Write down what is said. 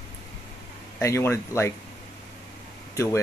And you want to like do it.